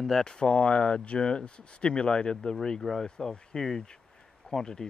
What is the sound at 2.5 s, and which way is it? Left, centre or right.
Speech, centre.